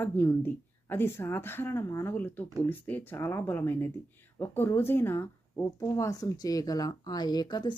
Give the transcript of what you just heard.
ఉంది. అది సాధారణ మానవులతో పోలిస్తే చాలా బలమైనది. ఒక్కరోజైనా ఉపవాసం చేయగల ఆ ఏకాదశి.